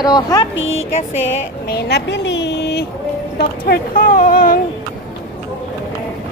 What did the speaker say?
Pero happy kasi may nabili. Dr. Kong.